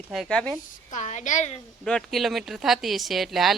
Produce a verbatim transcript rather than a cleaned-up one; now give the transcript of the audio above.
થાય કા બેન? દોઢ કિલોમીટર થતી હશે એટલે હાલ.